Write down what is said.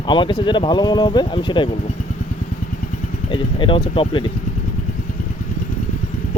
আমার কাছে যেটা ভালো মনে হবে আমি সেটাই বলবো। এই যে এটা হচ্ছে টপ লেডি।